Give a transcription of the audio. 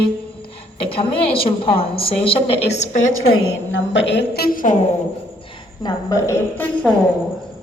The coming in Chumphon Station, the express train number 84, number 84.